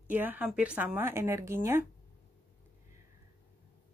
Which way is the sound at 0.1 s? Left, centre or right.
Centre.